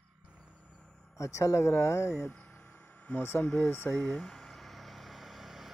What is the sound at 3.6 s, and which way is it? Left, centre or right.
Speech, left.